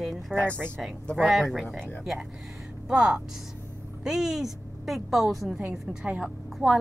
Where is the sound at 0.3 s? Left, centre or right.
Left.